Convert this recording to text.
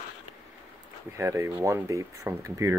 We had a one beep from the computer.